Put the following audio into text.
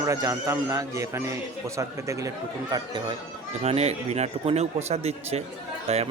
আমরা জানতাম না যে এখানে প্রসাদ পেতে গেলে টুকুন কাটতে হয়। এখানে বিনা টুকুনেও প্রসাদ দিচ্ছে, তাই।